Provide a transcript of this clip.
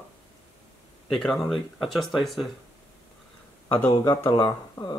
ecranului. Aceasta este adăugată la